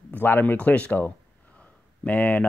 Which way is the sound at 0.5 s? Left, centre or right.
Left.